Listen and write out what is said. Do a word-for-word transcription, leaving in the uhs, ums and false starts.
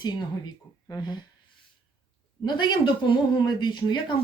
Пенсійного віку. Угу. Надаємо допомогу медичну, як.